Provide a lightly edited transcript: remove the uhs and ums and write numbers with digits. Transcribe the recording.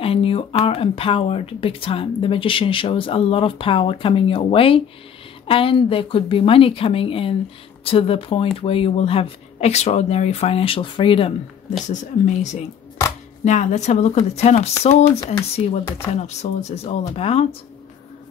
And you are empowered big time. The Magician shows a lot of power coming your way, and there could be money coming in to the point where you will have extraordinary financial freedom. This is amazing. Now let's have a look at the Ten of Swords and see what the Ten of Swords is all about.